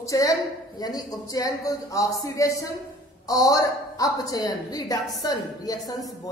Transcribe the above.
उपचयन यानी उपचयन को ऑक्सीडेशन और अपचयन रिडक्शन रिएक्शंस।